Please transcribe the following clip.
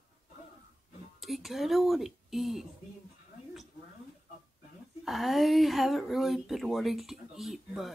I kind of want to eat. I haven't really been wanting to eat much.